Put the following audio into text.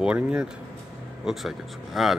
Recording yet? Looks like it's...